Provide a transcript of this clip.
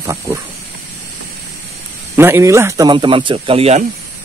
Fakur. Nah, inilah teman-teman sekalian.